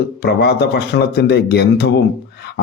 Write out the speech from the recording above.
പ്രഭാത ഭക്ഷണത്തിന്റെ ഗന്ധവും.